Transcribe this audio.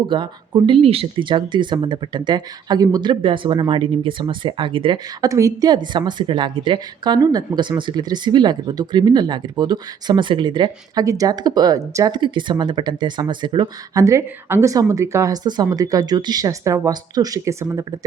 ಯೋಗ, ಕುಂಡಲಿನಿ ಶಕ್ತಿ ಜಾಗೃತಿಗೆ ಸಂಬಂಧಪಟ್ಟಂತೆ, ಹಾಗೆ ಮುದ್ರಾಭ್ಯಾಸವನ್ನು ಮಾಡಿ ನಿಮಗೆ ಸಮಸ್ಯೆ ಆಗಿದ್ದರೆ ಅಥವಾ ಇತ್ಯಾದಿ ಸಮಸ್ಯೆಗಳಾಗಿದ್ದರೆ, ಕಾನೂನಾತ್ಮಕ ಸಮಸ್ಯೆಗಳಿದ್ದರೆ, ಸಿವಿಲ್ ಆಗಿರ್ಬೋದು, ಕ್ರಿಮಿನಲ್ ಆಗಿರ್ಬೋದು ಸಮಸ್ಯೆಗಳಿದ್ದರೆ, ಹಾಗೆ ಜಾತಕಕ್ಕೆ ಸಂಬಂಧಪಟ್ಟಂತೆ ಸಮಸ್ಯೆಗಳು ಅಂದರೆ ಅಂಗಸಾಮುದ್ರಿಕ, ಹಸ್ತ ಸಾಮುದ್ರಿಕ, ಜ್ಯೋತಿಷ್ಶಾಸ್ತ್ರ, ವಾಸ್ತುದೋಷಕ್ಕೆ ಸಂಬಂಧಪಟ್ಟಂತೆ.